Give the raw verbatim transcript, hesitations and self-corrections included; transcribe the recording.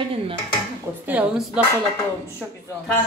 Gördün mü? Pilavımız lapa lapa olmuş. Çok güzel olmuş.